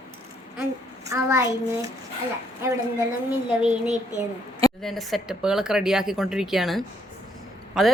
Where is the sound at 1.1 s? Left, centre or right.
Centre.